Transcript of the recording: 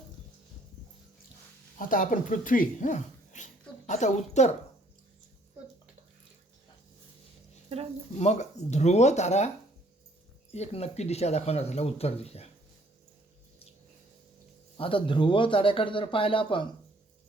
आता आपण पृथ्वी, हां, आता उत्तर. मग ध्रुव तारा एक नक्की दिशा दाखवणार झाला, उत्तर दिशा. आता ध्रुव ताऱ्याकडे जर पाहिलं आपण.